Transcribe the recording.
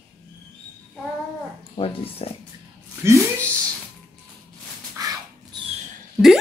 What did you say? Peace out. Did